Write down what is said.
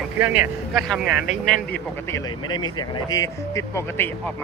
เครื่องเนี่ยก็ทำงานได้แน่นดีปกติเลย ไม่ได้มีเสียงอะไรที่ผิดปกติออกมา